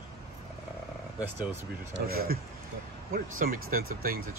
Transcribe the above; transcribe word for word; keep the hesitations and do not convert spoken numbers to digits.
Uh, that's still to be determined. Okay. What are some extensive things that